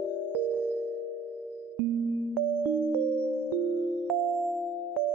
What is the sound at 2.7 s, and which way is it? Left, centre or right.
Electric piano, right.